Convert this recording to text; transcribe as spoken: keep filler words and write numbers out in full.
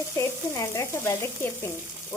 சேர்த்து நன்றாக வதக்கிய பின்.